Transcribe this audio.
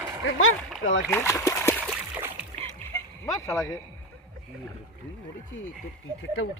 মার শালাকে, মার শালাকে। তুই মরেছি, তোর পিঠেরটা উঠে।